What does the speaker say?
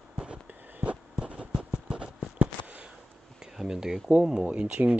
이렇게 하면 되겠고, 뭐 인칭.